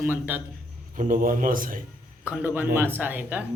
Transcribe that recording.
म्हणतात? खंडोबा म्हाळसा आहे. खंडोबा म्हाळसा आहे का?